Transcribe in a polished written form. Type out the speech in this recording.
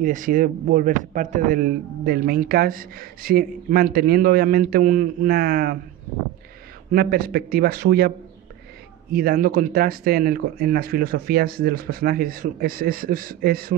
Y decide volverse parte del main cast, sí, manteniendo obviamente una perspectiva suya y dando contraste en las filosofías de los personajes. Es